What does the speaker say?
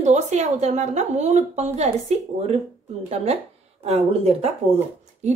தோசையாக ஊற்றுற மாதிரி இருந்தால் 3 பங்கு அரிசி 1 டம்ளர் உளுந்து எடுத்தால் போதும்.